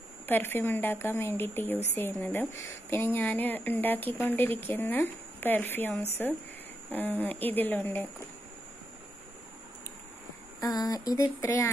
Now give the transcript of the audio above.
Perfume ഉണ്ടാക്കാൻ വേണ്ടിയിട്ട് use ചെയ്യുന്നത്. പിന്നെ ഞാൻ ഉണ്ടാക്കിക്കൊണ്ടിരിക്കുന്ന പെർഫ്യൂംസ് ഇതിലുണ്ട്. ഇത് ഇത്രയാണ്.